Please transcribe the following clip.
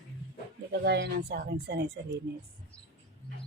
Hindi kagaya ng sa akin, sanay sa linis.